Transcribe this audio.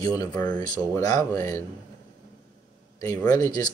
universe or whatever, and they really just